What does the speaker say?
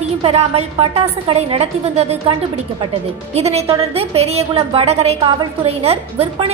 பெறாமல் பட்டாசு கடை நடத்தி வந்தது கண்டுபிடிக்கப்பட்டது. இதனைத் தொடர்ந்து பெரியகுளம் வடகரை காவல்துறையினர் விற்பனை